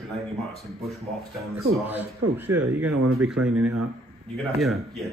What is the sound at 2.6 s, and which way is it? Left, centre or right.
Speech, centre.